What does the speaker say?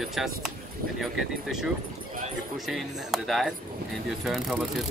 You just, when you get in the shoe, you push in the dial and you turn towards your.